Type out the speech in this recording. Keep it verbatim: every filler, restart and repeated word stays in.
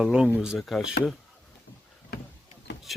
Longoz'a karşı.